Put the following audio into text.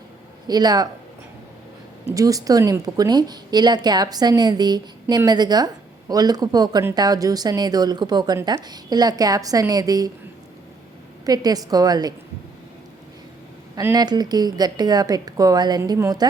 ఇలా జ్యూస్తో నింపుకుని ఇలా క్యాప్స్ అనేది నెమ్మదిగా ఒలుకుపోకుండా, జ్యూస్ అనేది ఒలుకుపోకుండా ఇలా క్యాప్స్ అనేది పెట్టేసుకోవాలి. అన్నట్లకి గట్టిగా పెట్టుకోవాలండి మూత.